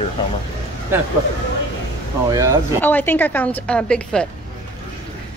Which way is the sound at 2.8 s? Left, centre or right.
Centre.